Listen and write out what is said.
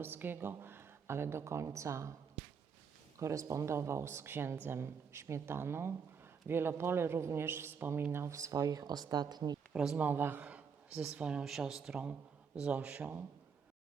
Polskiego, ale do końca korespondował z księdzem Śmietaną. Wielopole również wspominał w swoich ostatnich rozmowach ze swoją siostrą Zosią.